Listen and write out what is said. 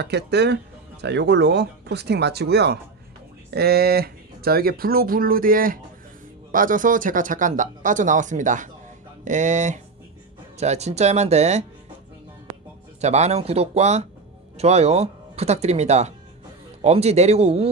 자켓들, 자, 요걸로 포스팅 마치고요. 자, 여기 블루 블루드에 빠져서 제가 잠깐 빠져나왔습니다. 자, 진짜 야만대. 자, 많은 구독과 좋아요 부탁드립니다. 엄지 내리고.